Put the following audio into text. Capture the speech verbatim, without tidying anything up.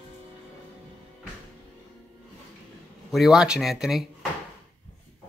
What are you watching, Anthony?